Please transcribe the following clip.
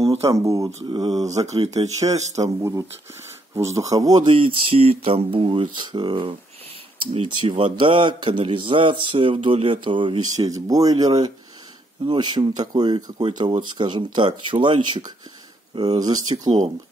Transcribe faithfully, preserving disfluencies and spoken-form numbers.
Ну, там будет э, закрытая часть, там будут воздуховоды идти, там будет э, идти вода, канализация вдоль этого, висеть бойлеры. Ну, в общем, такой какой-то вот, скажем так, чуланчик э, за стеклом.